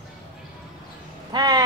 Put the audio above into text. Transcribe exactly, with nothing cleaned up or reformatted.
แท้